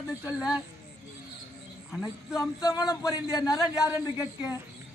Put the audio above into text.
சொல்ல அனைத்து அம்சங்களும் பொருந்திய நரன் யார் என்று கேட்க.